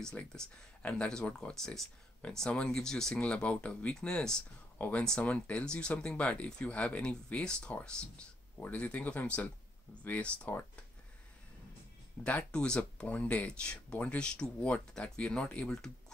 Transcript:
Like this. And that is what God says. When someone gives you a signal about a weakness, or when someone tells you something bad, if you have any waste thoughts, what does he think of himself? Waste thought. That too is a bondage. Bondage to what? That we are not able to